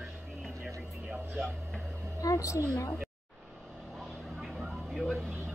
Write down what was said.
Speeding everything else up. Actually, no. Feel it?